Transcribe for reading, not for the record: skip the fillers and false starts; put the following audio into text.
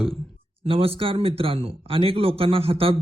नमस्कार मित्रांनो, अनेक लोकांना हातात.